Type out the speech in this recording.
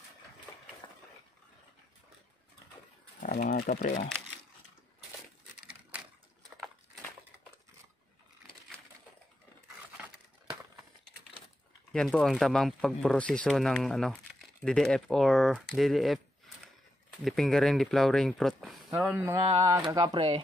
Mga kapre, oh. Yan po ang tamang pagproseso ng DDF or DDF, defingering, deflowering fruit. Karon mga kakapre,